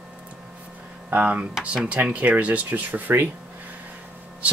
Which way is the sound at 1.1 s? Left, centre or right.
Right.